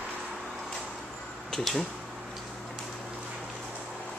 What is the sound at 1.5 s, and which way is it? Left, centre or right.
Speech, centre.